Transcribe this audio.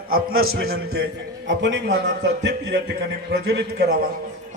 आपणास विनंती आहे, आपणही मानाचा दीप या ठिकाणी प्रज्वलित करावा.